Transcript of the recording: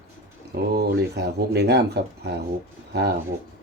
โอ้เลข56นี่งามครับ56 56